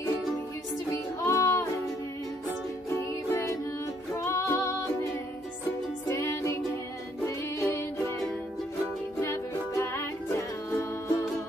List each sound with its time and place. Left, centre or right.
1.2 s music: left
2.9 s music: left
6.0 s music: left
9.2 s music: left